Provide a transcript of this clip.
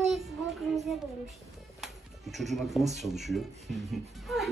Bunu kırmızıya boyamıştım. Bu çocuğun aklı nasıl çalışıyor?